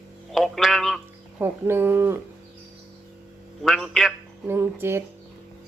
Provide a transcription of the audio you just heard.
61 61 17 17